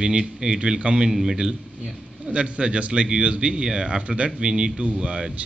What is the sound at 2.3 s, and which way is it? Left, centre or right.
A man's voice, right.